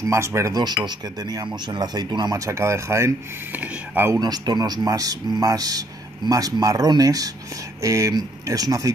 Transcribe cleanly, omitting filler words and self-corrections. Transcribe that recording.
Más verdosos que teníamos en la aceituna machacada de Jaén a unos tonos más marrones. Es una aceituna.